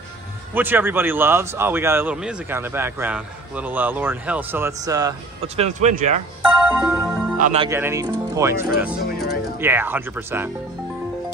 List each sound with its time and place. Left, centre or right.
0.6 s a man's voice: centre
5.6 s speech: right
6.7 s music: centre
7.3 s speech: right
7.6 s a man's voice: centre